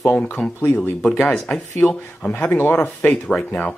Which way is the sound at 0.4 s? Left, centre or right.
Centre.